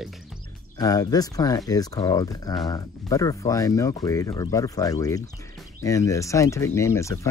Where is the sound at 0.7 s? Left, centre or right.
Centre.